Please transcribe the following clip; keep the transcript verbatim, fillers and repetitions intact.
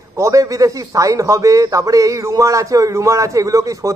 কবে বিদেশি সাইন হবে, তারপরে এই রুমার আছে ওই রুমার আছে, এগুলো কি সত্যি?